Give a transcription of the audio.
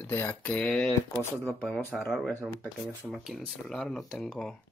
a qué cosas lo podemos agarrar. Voy a hacer un pequeño zoom aquí en el celular, no tengo.